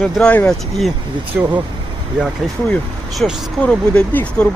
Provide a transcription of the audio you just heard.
Драйвять, і від цього я кайфую. Що ж, скоро буде біг, скоро.